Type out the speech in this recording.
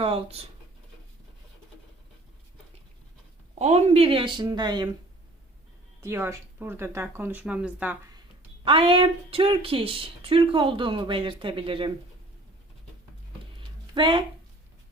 Old. 11 yaşındayım diyor burada da konuşmamızda. I am Turkish. Türk olduğumu belirtebilirim. Ve